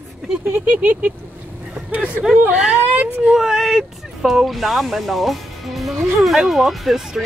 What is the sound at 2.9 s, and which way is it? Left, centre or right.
Speech, right.